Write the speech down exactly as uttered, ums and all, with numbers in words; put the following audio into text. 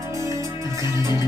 I've got a little.